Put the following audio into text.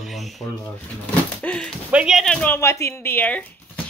One for last now. But you don't know what in there.